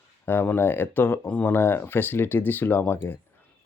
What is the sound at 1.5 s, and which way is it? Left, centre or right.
Speech, left.